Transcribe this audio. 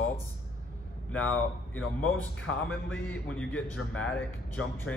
Now, you know, most commonly when you get dramatic jump